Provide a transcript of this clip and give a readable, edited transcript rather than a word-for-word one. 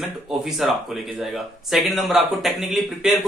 Officer आपको लेके जाएगा। सेकंड नंबर आपको टेक्निकली प्रिपेयर।